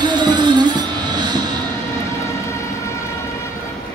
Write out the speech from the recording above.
でございます。